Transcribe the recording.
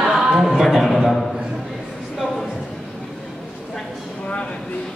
Ну, понятно, да.